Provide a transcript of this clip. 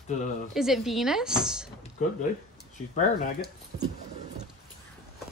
Is it Venus? Could be. She's bare naked.